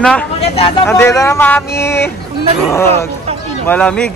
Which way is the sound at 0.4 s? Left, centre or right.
Centre.